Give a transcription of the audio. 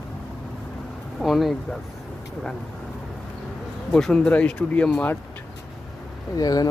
অনেক গাছ এখানে। বসুন্ধরা স্টেডিয়াম মাঠ, এখানে।